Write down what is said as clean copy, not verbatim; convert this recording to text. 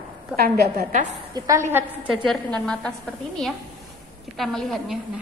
Tanda batas, kita lihat sejajar dengan mata seperti ini ya. Kita melihatnya. Nah,